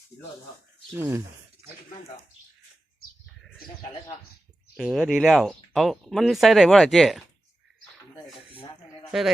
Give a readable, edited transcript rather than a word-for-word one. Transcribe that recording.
กินโลดเถอะ ให้กินมันดอก กินน้ำกันแล้วเถอะ เออ ดีแล้ว เอา มันใส่ได้บ่ล่ะเจ๊ กินได้ก็กินน้ำให้ได้ ใส่ได้